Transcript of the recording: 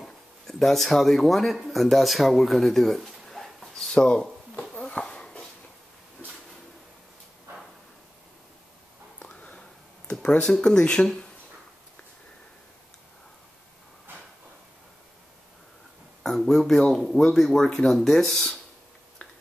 That's how they want it, and that's how we're going to do it. So the present condition, and we'll be working on this.